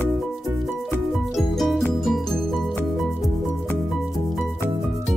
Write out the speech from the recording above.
(no speech)